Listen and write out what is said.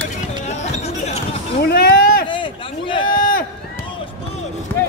Huli! Huli!